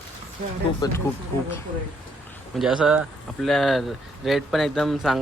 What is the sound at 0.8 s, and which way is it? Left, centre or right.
Speech, centre.